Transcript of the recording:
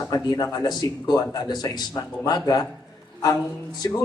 Kaninang alas 5 at alas 6 ng umaga. Ang siguro